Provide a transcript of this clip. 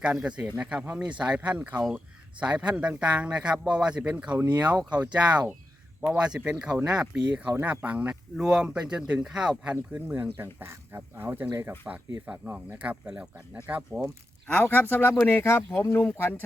การเกษตรนะครับเพราะมีสายพันธุ์เขาสายพันธุ์ต่างๆนะครับบ่ว่าสิเป็นข้าวเหนียวข้าวเจ้าบ่ว่าสิเป็นข้าวหน้าปีข้าวหน้าปังนะรวมเป็นจนถึงข้าวพันธุ์พื้นเมืองต่างๆครับเอาจังเลยกับฝากพี่ฝากน้องนะครับกันแล้วกันนะครับผมเอาครับสำหรับวันนี้ครับผมหนุ่มขวัญ